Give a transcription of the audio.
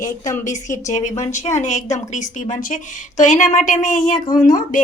એકદમ બિસ્કિટ જેવી બનશે અને એકદમ ક્રિસ્પી બનશે. તો એના માટે મેં અહીંયા ઘઉંનો 2